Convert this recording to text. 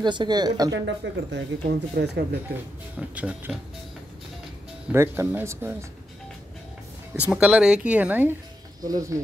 जैसे कि डिपेंड आप पे करता है कि कौन से प्राइस का आप लेते हो। अच्छा, बैक करना है इसको। इसमें कलर एक ही है ना ये? कलर्स नहीं।